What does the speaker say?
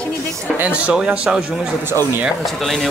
En sojasaus, jongens, dat is ook niet erg. Er zit alleen heel